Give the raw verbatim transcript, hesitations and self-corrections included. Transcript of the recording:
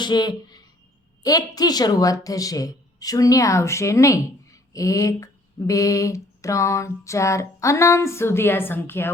એકથી શરૂઆત થશે, શૂન્ય આવશે નહીં. એક, બે, ત્રણ, ચાર, અનંત સુધી આ સંખ્યાઓ.